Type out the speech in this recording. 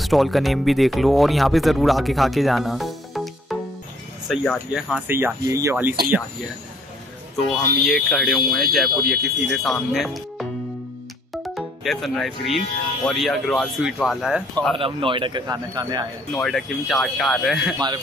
Stall का name भी देख लो और यहाँ पे ज़रूर आके खा के जाना। सही आ रही है? हाँ सही आ रही है, ये वाली सही आ रही है। तो हम ये खड़े हुए हैं जयपुरिया के सीधे सामने, सनराइज ग्रीन, और ये अग्रवाल स्वीट वाला है। और हम नोएडा का खाना खाने आए हैं। नोएडा की हम चाट खा रहे हैं। हमारे।